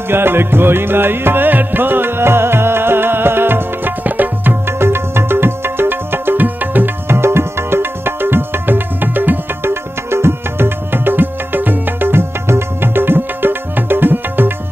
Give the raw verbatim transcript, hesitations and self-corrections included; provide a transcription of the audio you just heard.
गल कोई नहीं वे ढोला।